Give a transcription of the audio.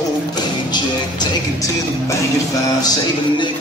Paycheck, take it to the bank at 5, save a nickel.